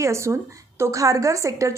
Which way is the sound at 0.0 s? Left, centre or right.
Right.